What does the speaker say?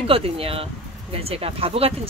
거든요. 그러니까 제가 바보 같은.